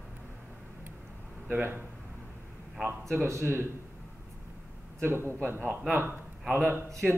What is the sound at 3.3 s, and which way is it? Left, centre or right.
Speech, right.